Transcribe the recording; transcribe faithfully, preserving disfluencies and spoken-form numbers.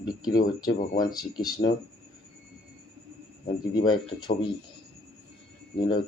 বিক্রি হচ্ছে ভগবান শ্রীকৃষ্ণ। দিদিভাই একটা ছবি নিল।